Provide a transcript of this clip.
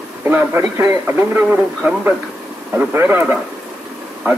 நான் படிக்கிறேன் அப்படிங்கிற ஒரு ஹம்பக் அது போதாதான்.